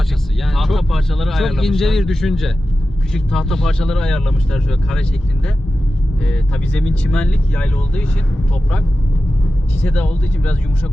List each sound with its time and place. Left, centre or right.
0.4 s a man's voice: centre
6.2 s speech: left
9.8 s speech: left